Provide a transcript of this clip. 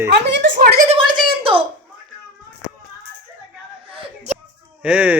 আমি কিন্তু সরে যেতে বলেছি কিন্তু। এ।